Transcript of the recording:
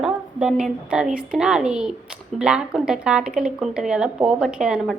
దాన్ని ఎంత తీస్తున్నా అది బ్లాక్ ఉంటుంది, కాటిక లెక్క ఉంటుంది కదా, పోవట్లేదు అనమాట.